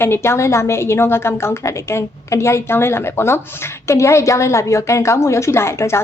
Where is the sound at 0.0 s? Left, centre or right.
Left.